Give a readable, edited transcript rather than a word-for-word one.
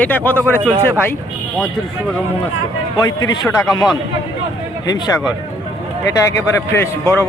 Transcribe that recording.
এটা কত করে চলছে ভাই? 3500 টাকা মন আছে। 3500 টাকা মন হিমসাগর। এটা একেবারে ফ্রেশ, বড়।